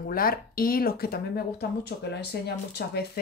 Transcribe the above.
Y los que también me gustan mucho, que lo he enseñado muchas veces.